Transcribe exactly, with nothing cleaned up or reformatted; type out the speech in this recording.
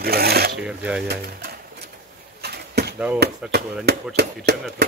Bila njena ćerka. Ja, ja, ja. Da Allah sačuva, da njih počasti džennetom.